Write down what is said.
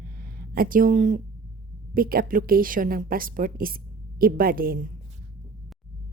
At yung pick up location ng passport is iba din.